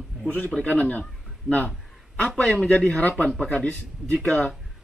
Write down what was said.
Khusus di perikanannya. Nah, apa yang menjadi harapan Pak Kadis jika